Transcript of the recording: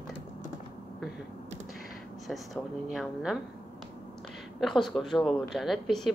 Սենց թող լինի անունը։ Մի խոսքով, ժողովուրդ ջան, այդպիսի։